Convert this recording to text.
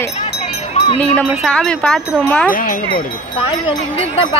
இன்னைக்கு நம்ம சாமி பார்த்துருவோமா? சாமி வந்து இங்கிருந்து தான்.